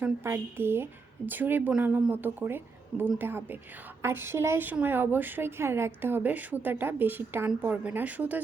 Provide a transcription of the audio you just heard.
পাট দিয়ে ঝুড়ি বোনানোর মতো করে বুনতে হবে। আর সেলাইয়ের সময় অবশ্যই খেয়াল রাখতে হবে সুতাটা বেশি টান পড়বে না। সুতা।